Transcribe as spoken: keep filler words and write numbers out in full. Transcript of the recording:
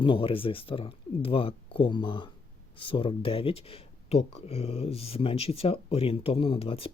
Одного резистора два кома сорок дев'ять, ток е, зменшиться орієнтовно на двадцять.